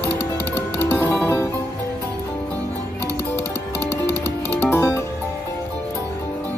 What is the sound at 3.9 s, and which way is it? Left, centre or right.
Music, left.